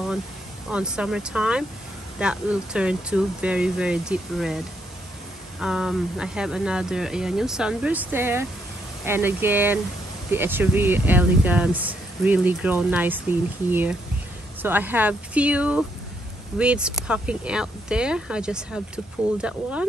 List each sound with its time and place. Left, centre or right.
0.7 s speech: centre
5.6 s speech: centre